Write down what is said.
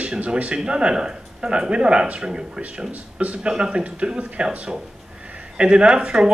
And we said, no, no, no, no, no, we're not answering your questions. This has got nothing to do with council. And then after a